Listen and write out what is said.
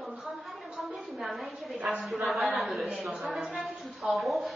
می‌خوام همین می‌خوام بدونم، نه اینکه بگم دستورالعمل نداره اسلام. می‌خوام بدونم که تو تابو.